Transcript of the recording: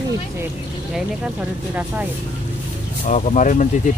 Nyicip. Ya ini kan baru dirasain. Oh, kemarin mencicipi.